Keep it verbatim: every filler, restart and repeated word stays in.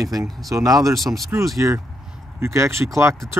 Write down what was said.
Anything. So now there's some screws here. You can actually clock the